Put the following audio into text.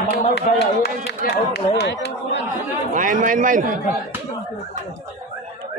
Main, main, main.